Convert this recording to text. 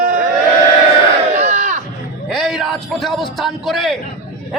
এই রাজপথে অবস্থান করে।